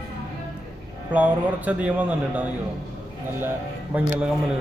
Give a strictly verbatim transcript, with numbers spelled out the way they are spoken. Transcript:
Flower കുറച്ചധികം വന്നിട്ടുണ്ട് കേട്ടോ. നോക്കിയോ, നല്ല ഭംഗിയുള്ള കമ്മലുകൾ.